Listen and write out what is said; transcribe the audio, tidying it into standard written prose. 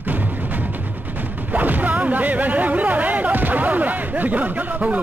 அவங்க.